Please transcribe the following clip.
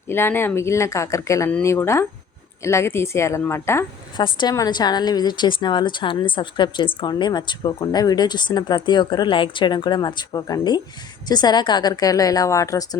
ఇలానే ఆ మిగిలిన కాకరకాయలు అన్నీ కూడా ఇలాగే తీసేయాలన్నమాట. ఫస్ట్ టైం మన ఛానల్ని విజిట్ చేసిన వాళ్ళు ఛానల్ని సబ్స్క్రైబ్ చేసుకోండి మర్చిపోకుండా. వీడియో చూస్తున్న ప్రతి ఒక్కరూ లైక్ చేయడం కూడా మర్చిపోకండి. చూసారా కాకరకాయలో ఎలా వాటర్ వస్తున్నాయి.